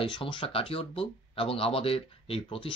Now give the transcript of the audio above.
এই সমস্যা কাটিয়ে উঠব এবং আমাদের এই।